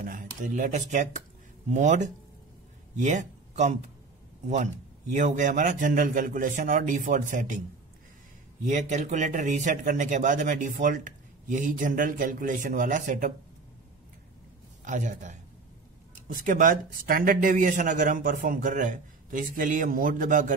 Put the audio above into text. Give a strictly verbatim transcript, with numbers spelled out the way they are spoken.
है। तो let us check mode, ये कंप वन, ये हो गया हमारा जनरल कैलकुलेशन और डिफॉल्ट सेटिंग। ये कैलकुलेटर रीसेट करने के बाद हमें डिफॉल्ट यही जनरल कैलकुलेशन वाला सेटअप आ जाता है। उसके बाद स्टैंडर्ड डेविएशन अगर हम परफॉर्म कर रहे हैं तो इसके लिए मोड दबाकर।